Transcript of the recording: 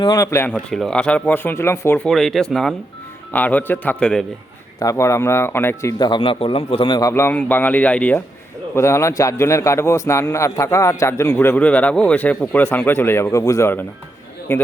ধরনের প্ল্যান হচ্ছিলো। আসার পর শুনছিলাম 448-এ স্নান আর হচ্ছে থাকতে দেবে। তারপর আমরা অনেক চিন্তা ভাবনা করলাম। প্রথমে ভাবলাম বাঙালির আইডিয়া, প্রথমে ভাবলাম চারজনের কাটবো স্নান আর থাকা, আর চারজন ঘুরে ঘুরে বেড়াবো, এসে পুকুরে স্নান করে চলে যাবো, কেউ বুঝতে পারবে না। কিন্তু।